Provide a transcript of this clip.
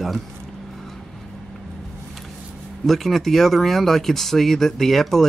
Done. Looking at the other end, I could see that the EPEL